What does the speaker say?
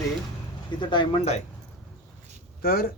इथं डायमंड आहे. तर.